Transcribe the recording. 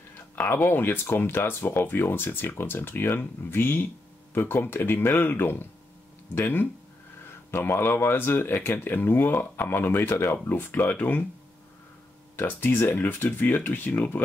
Aber, und jetzt kommt das, worauf wir uns jetzt hier konzentrieren, wie bekommt er die Meldung? Denn normalerweise erkennt er nur am Manometer der Hauptluftleitung, dass diese entlüftet wird durch die